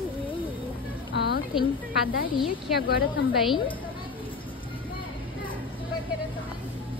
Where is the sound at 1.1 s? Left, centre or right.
Left.